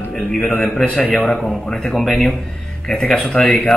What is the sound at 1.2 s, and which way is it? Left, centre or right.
Speech, centre.